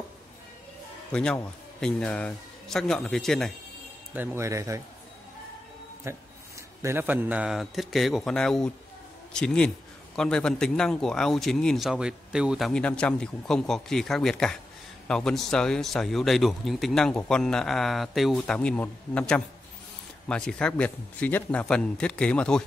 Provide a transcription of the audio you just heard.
Với nhau hình sắc nhọn ở phía trên này. Đây mọi người để thấy. Đấy. Đấy là phần thiết kế của con AU 9000. Còn về phần tính năng của AU 9000 so với TU 8500 thì cũng không có gì khác biệt cả. Nó vẫn sở hữu đầy đủ những tính năng của con TU 8500, mà chỉ khác biệt duy nhất là phần thiết kế mà thôi.